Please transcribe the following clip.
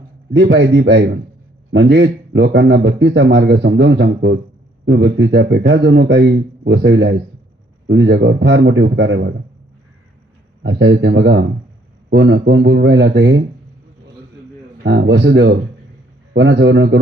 दीप आहे, दीप आहे. म्हणजे लोकांना भक्तीचा मार्ग समजावून सांगतो. तू भक्तीच्या पेठा जणू काही वसविला आहेस. तुझी जगावर फार मोठे उपकार आहे बघा. अशा रीतीने बघा, कोण कोण बोलून राहिला आता हे? हां, वसुदेव. कोणाचं वर्णन करू?